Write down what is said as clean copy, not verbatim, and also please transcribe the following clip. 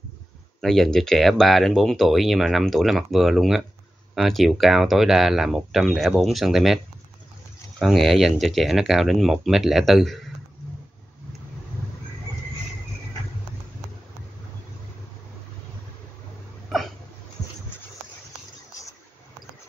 Nó dành cho trẻ 3 đến 4 tuổi, nhưng mà 5 tuổi là mặc vừa luôn á. Chiều cao tối đa là 104 cm. Có nghĩa dành cho trẻ nó cao đến 1,04 m.